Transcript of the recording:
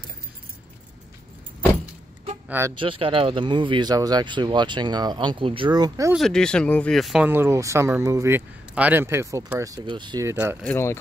I just got out of the movies. I was actually watching Uncle Drew. It was a decent movie, a fun little summer movie. I didn't pay full price to go see it. It only